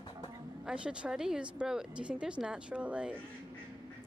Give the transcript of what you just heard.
I should try to use, bro, do you think there's natural light?